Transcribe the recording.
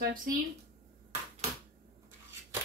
I've seen.